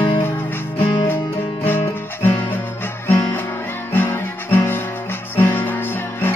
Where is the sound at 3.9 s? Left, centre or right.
Left.